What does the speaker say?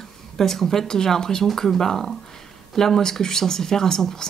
Parce qu'en fait, j'ai l'impression que bah là, moi, ce que je suis censée faire à 100%,